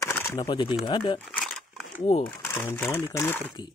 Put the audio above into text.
Kenapa jadi nggak ada? Wow, jangan-jangan ikannya pergi.